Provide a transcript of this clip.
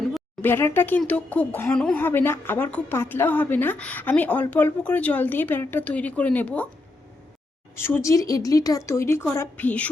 ব্যাটারটা কিন্তু খুব ঘনও হবে না, আবার খুব পাতলাও হবে না। আমি অল্প অল্প করে জল দিয়ে ব্যাটারটা তৈরি করে নেব। সুজির ইডলিটা তৈরি করা ভীষণ।